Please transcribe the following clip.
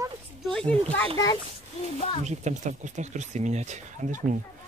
Должен подать. Мужик там став в кустах труси міняти. А де ж мені?